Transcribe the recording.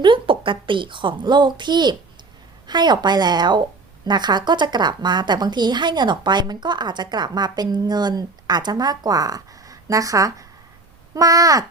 เรื่องปกติของโลกที่ ให้ออกไปแล้วนะคะ ก็จะกลับมาแต่บางทีให้เงินออกไป มันก็อาจจะกลับมาเป็นเงินอาจจะมากกว่านะคะ มาก